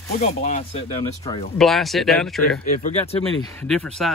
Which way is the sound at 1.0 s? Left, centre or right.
Centre.